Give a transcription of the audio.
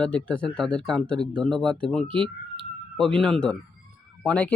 দেখতেছেন তাদেরকে আন্তরিক ধন্যবাদ এবং কি অভিনন্দন। অনেকে।